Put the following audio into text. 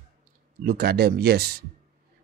Look at them, yes.